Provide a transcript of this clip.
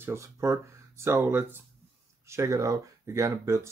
Your support. So let's check it out again a bit.